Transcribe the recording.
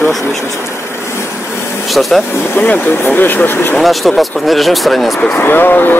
Вашу личность. Что-что? Документы, удостоверяющие вашу личность. У нас что, паспортный режим в стране, инспектор? Я